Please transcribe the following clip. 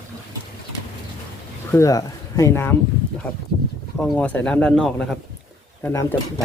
เพื่อให้น้ำนะครับ ข้องอใส่น้ำด้านนอกนะครับ แล้วน้ำจะไหล